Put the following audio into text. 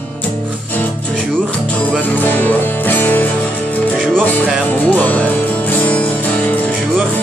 Toujours troubadour, toujours frère Moore, toujours.